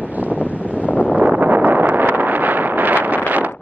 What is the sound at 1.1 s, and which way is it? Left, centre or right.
Wind noise, right.